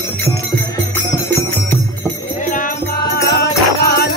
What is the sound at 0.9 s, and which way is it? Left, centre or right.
Music, centre.